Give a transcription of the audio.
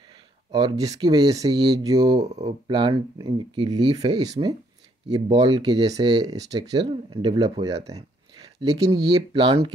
और जिसकी वजह से ये जो प्लांट की लीफ है इसमें ये बॉल के जैसे स्ट्रक्चर डेवलप हो जाते हैं। लेकिन ये प्लांट।